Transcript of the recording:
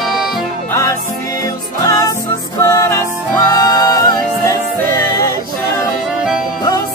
Mas se os nossos corações desejam.